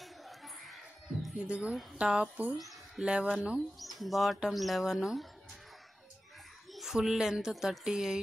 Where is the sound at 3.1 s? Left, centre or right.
Centre.